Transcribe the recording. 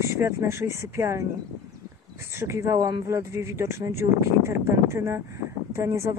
Świat naszej sypialni. Wstrzykiwałam w ledwie widoczne dziurki terpentynę, tę niezawodną.